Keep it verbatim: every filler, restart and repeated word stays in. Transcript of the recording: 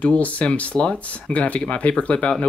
Dual SIM slots. I'm gonna have to get my paperclip out and